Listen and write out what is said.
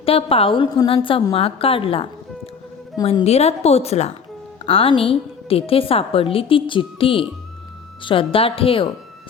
त्या पाऊल खुणांचा माग काढला. मंदिरात पोचला आणि तेथे सापडली ती चिठ्ठी. श्रद्धा ठेव.